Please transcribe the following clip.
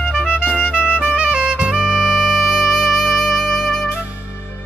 (no speech)